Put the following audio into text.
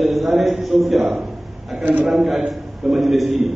Zarif Sofia akan berangkat ke majlis ini.